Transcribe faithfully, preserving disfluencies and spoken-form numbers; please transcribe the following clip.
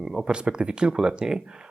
o perspektywie kilkuletniej.